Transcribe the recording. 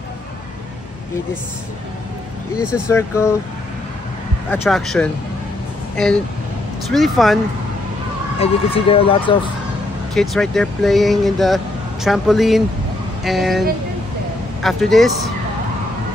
It is a circle attraction and it's really fun, and you can see there are lots of kids right there playing in the trampoline. And after this,